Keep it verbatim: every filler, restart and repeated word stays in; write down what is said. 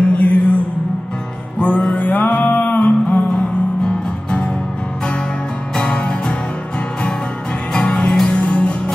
You were young. And you.